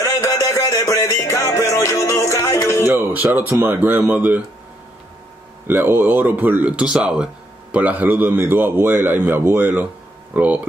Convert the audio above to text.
Que deje de predicar, pero yo no callo. Yo, shout out to my grandmother. Le oro por, tú sabes, por la salud de mis dos abuelas y mi abuelo.